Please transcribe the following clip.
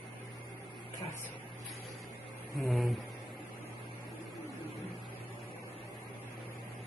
Grazie.